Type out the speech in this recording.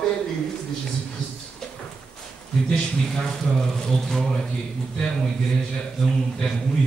L'église de Jésus-Christ. Tentei explicar outra hora que o termo igreja é um termo.